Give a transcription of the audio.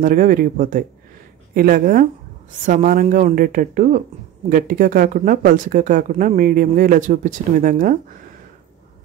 తొందరగా విరిగిపోతాయి. ఇలాగా సమానంగా ఉండేటట్టు గట్టిగా కాకుండా పలుచగా కాకుండా మీడియంగా ఇలా చూపించిన విధంగా.